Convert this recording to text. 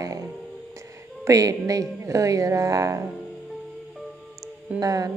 ពេលនេះអើយរាណា។